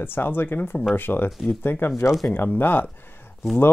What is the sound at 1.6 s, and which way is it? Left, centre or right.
Speech, left.